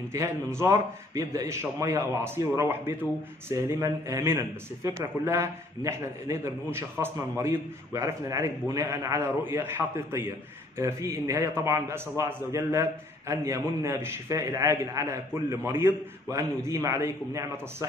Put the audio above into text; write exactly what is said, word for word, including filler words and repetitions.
انتهاء المنظار بيبدا يشرب مية أو عصير ويروح بيته سالما امنا. بس الفكرة كلها ان إحنا نقدر نقول شخصنا المريض وعرفنا نعالج بناء على رؤية حقيقية. في النهاية طبعا بسال الله عز وجل ان يمن بالشفاء العاجل على كل مريض، وان يديم عليكم نعمه الصحة.